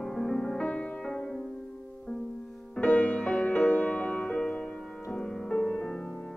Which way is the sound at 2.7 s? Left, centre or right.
Left.